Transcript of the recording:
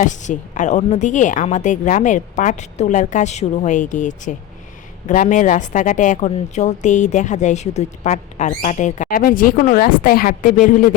আসছে, আর অন্যদিকে আমাদের গ্রামের পাট তোলার কাজ শুরু হয়ে গিয়েছে। গ্রামের রাস্তাঘাটে এখন চলতেই দেখা যায় শুধু পাট আর পাটের কাজ। গ্রামের যে কোনো রাস্তায় হাঁটতে বের হলে।